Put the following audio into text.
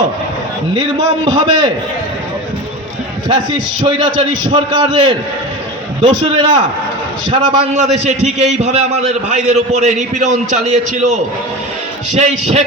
নির্মমভাবে ফ্যাসিস্ট স্বৈরাচারী সরকারের দোসরেরা সারা বাংলাদেশে ঠিক এইভাবে আমাদের ভাইদের উপরে নিপীড়ন চালিয়েছিল। সেই শেখ।